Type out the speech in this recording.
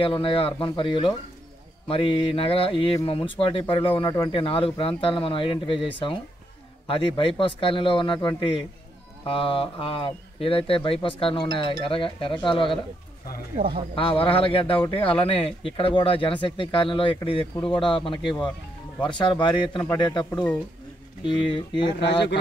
ఉన్నాయో అర్బన్ పరిధిలో మరి ఈ మున్సిపాలిటీ పరిధిలో ఉన్నటువంటి 4 ప్రాంతాలను మనం ఐడెంటిఫై చేసాము. అది బైపాస్ కాలనీలో ఉన్నటువంటి ఏదైతే బైపాస్ కాలనీ ఉన్న ఎర్రకాలువ కదా, వరహాల గడ్డ ఒకటి, అలానే ఇక్కడ కూడా జనశక్తి కాలనీలో ఇక్కడ ఇది ఎప్పుడు కూడా మనకి వర్షాలు భారీ ఎత్తున పడేటప్పుడు ఈ